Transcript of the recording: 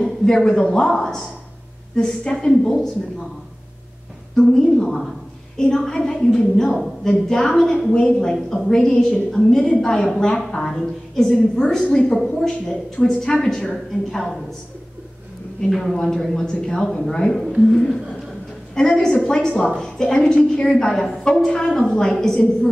There were the laws, the Stefan Boltzmann law, the Wien law. You know, I bet you didn't know, the dominant wavelength of radiation emitted by a black body is inversely proportionate to its temperature in kelvins. And you're wondering, what's a Kelvin, right? Mm-hmm. And then there's a Planck's law. The energy carried by a photon of light is inversely